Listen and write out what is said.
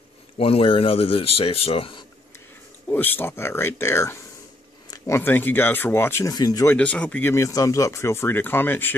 one way or another that it's safe. So we'll just stop that right there. I want to thank you guys for watching. If you enjoyed this, I hope you give me a thumbs up. Feel free to comment, share.